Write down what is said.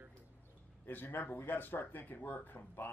Is remember, we got to start thinking we're a combined.